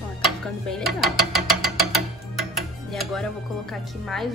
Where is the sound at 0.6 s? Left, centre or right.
Centre.